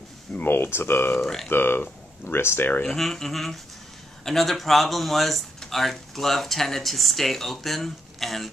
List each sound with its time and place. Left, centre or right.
0.3 s speech: left
1.2 s speech: centre
1.5 s speech: left
2.9 s speech: centre